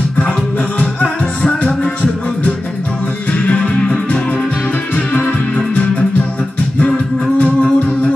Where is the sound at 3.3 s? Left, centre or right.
Left.